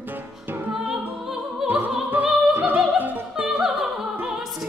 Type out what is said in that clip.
Hast.